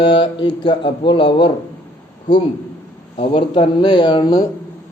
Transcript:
അപ്പോൾ അവർ, ഹും അവർ തന്നെയാണ്.